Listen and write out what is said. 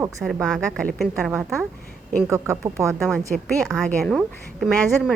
ఒకసారి బాగా కలిపిన తర్వాత ఇంకొక కప్పు పోద్దామని చెప్పి ఆగాను. మెజర్మెంట్.